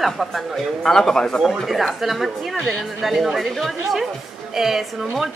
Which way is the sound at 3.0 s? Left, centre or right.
Centre.